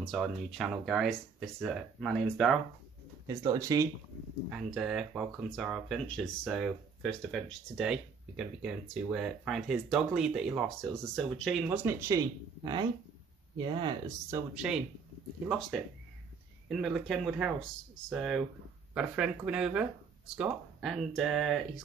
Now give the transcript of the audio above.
To our new channel, guys. This is my name's Val, here's little Chi, and welcome to our adventures. So, first adventure today, we're going to be going to find his dog lead that he lost. It was a silver chain, wasn't it, Chi? Eh? Yeah, it was a silver chain. He lost it in the middle of Kenwood House. So, got a friend coming over, Scott, and he's